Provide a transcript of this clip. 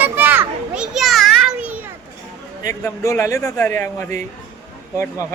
એકદમ ડોલા લેતા હતા રહ્યા એમાંથી કોર્ટમાં.